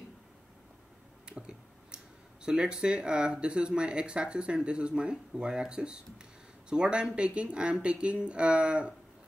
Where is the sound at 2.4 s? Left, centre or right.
Centre.